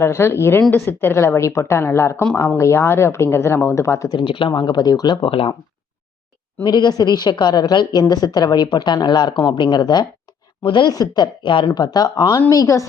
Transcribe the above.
இரண்டு சித்தர்களை வழிபட்டால் நல்லாயிருக்கும். அவங்க யார் அப்படிங்கிறத நம்ம வந்து பார்த்து தெரிஞ்சுக்கலாம். வாங்க பதிவுக்குள்ளே போகலாம். மிருகசிரீஷக்காரர்கள் எந்த சித்தரை வழிபட்டால் நல்லாயிருக்கும் அப்படிங்கிறத முதல் சித்தர் யாருன்னு பார்த்தா ஆன்மீக.